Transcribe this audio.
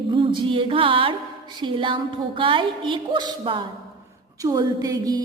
গুঁজিয়ে ঘাড় সেলাম ঠোকায় 21 বার। চলতে গিয়ে।